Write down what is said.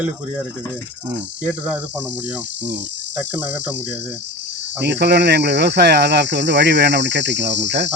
கேள்விக்குறியாக இருக்குது. கேட்டு தான் இது பண்ண முடியும், டக்குன்னு அகற்ற முடியாது. நீங்கள் சொல்ல வேண்டியது எங்களுக்கு விவசாய ஆதாரத்துக்கு வந்து வழி வேணும் அப்படின்னு கேட்டிருக்கீங்களா அவங்கள்ட்ட?